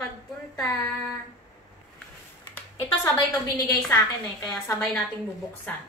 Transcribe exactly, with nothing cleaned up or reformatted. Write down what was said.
Pagpunta. Ito sabay ito binigay sa akin eh, kaya sabay nating bubuksan.